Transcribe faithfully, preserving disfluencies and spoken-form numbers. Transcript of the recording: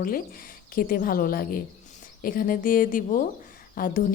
হলে খেতে ভালো লাগে। এখানে দিয়ে দিব আর ধনিয়া।